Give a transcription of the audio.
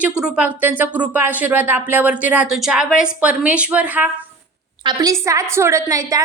कृपा, त्यांचा कृपा आशीर्वाद आपल्यावरती राहतो. ज्या वेळेस परमेश्वर हा आपली साथ सोडत नाही त्या.